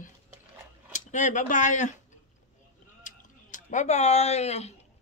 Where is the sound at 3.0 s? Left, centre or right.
Left.